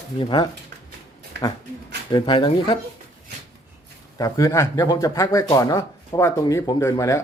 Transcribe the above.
มีพระ อ่ะเดินไปทางนี้ครับ กลับคืนอ่ะเดี๋ยวผมจะพักไว้ก่อนเนาะเพราะว่าตรงนี้ผมเดินมาแล้ว